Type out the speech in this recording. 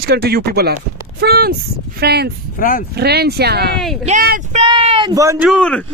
Which country you people are? France. France. France. Francia. Yes, France. Bonjour.